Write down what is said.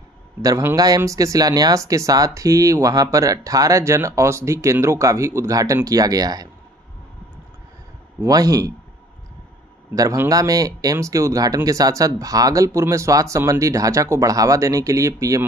Darbhanga AIIMS के शिलान्यास के साथ ही वहां पर 18 जन औषधि केंद्रों का भी उद्घाटन किया गया है। वहीं दरभंगा में एम्स के उद्घाटन के साथ साथ भागलपुर में स्वास्थ्य संबंधी ढांचा को बढ़ावा देने के लिए पीएम